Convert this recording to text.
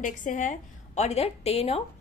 Deck से है और इधर 10 ऑफ।